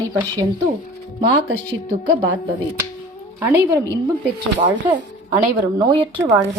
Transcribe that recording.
பஷ்யந்து மா கஷ்டித் துக்க பாத் பவேத். அனைவரும் இன்பம் பெற்று வாழ்க, அனைவரும் நோயற்று வாழ்க.